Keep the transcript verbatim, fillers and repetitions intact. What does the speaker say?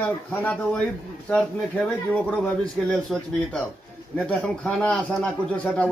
खाना तऽ वही शर्त में खेबै कि ओकरो भविष्य के लेल सोचबी तब, नहीं तऽ हम खाना आसाना कुछो सटा।